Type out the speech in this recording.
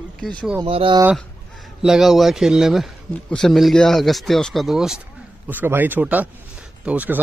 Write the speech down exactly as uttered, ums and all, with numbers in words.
किशु हमारा लगा हुआ है खेलने में, उसे मिल गया अगस्त्य उसका दोस्त, उसका भाई छोटा, तो उसके साथ।